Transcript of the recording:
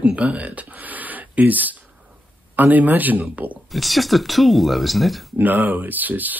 Bad is unimaginable. It's just a tool, though, isn't it? No, it's.